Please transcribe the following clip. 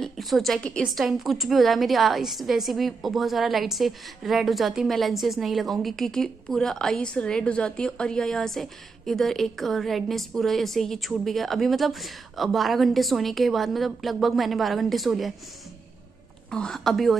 सोचा कि इस टाइम कुछ भी हो जाए, मेरी आइस वैसे भी बहुत सारा लाइट से रेड हो जाती है, मैं लेंसेज नहीं लगाऊंगी क्योंकि पूरा आइस रेड हो जाती है। और या यहाँ से इधर एक रेडनेस पूरा ऐसे ये छूट भी गया अभी, मतलब 12 घंटे सोने के बाद, मतलब लगभग मैंने 12 घंटे सो लिया है अभी। हो।